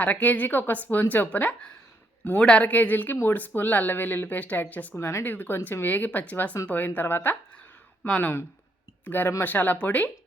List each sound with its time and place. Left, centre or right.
0.0 s a woman's voice: left
4.9 s speech: left
5.8 s a woman's voice: left
8.0 s a woman's voice: left